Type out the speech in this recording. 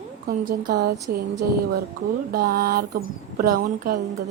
కొంచెం colour change అయ్యే వరకు, డార్క్ బ్రౌన్ కాదు కదా.